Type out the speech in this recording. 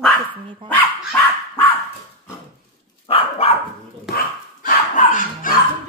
먹겠습니다.